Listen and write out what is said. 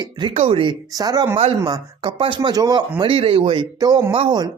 Recovery સારા માલમાં કપાસમાં જોવા મળી રહી હોય તેવો માહોલ.